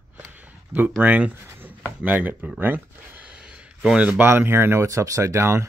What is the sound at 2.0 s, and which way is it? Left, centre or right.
Speech, right.